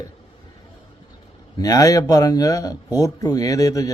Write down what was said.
న్యాయపరంగా కోర్టు ఏదైతే